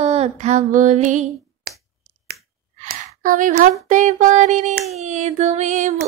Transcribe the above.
কথা বলি। আমি ভাবতেই পারিনি তুমি।